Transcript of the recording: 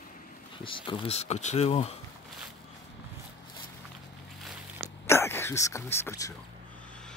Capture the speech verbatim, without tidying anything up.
Wszystko wyskoczyło. Tak, wszystko wyskoczyło.